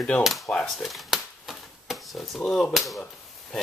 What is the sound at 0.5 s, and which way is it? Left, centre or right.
Typewriter, centre.